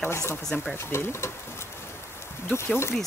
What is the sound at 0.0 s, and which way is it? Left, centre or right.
Speech, left.